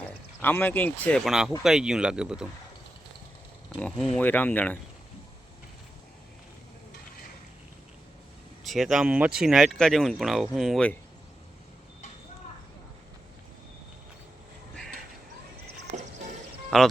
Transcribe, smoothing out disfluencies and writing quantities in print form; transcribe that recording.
આમાં કંઈક છે, પણ આ સુકાઈ ગયું લાગે બધું. આમાં શું હોય રામ જાણે. છે તો આમ મચ્છીના હાડકા જેવું જ, પણ હવે શું હોય. હાલો.